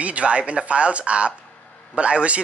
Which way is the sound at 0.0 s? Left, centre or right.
Right.